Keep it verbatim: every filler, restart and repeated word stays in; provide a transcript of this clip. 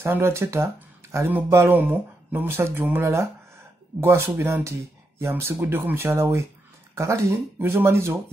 Sandra Teta ali mu bbaala omwo n'omusajja omulala gw'asuubira nti yamusiguddeko mukyala we. Kakati Weasel Manizo.